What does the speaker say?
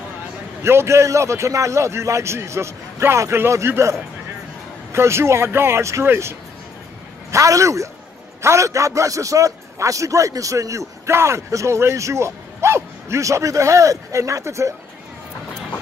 Your gay lover cannot love you like Jesus. God can love you better because you are God's creation. Hallelujah. Hallelujah. God bless you, son. I see greatness in you. God is going to raise you up. Woo! You shall be the head and not the tail.